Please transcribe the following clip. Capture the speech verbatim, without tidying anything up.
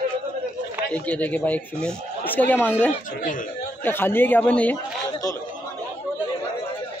एक ये देखिए भाई, एक फीमेल। इसका क्या मांग रहे हैं? क्या खाली है क्या अपन ये?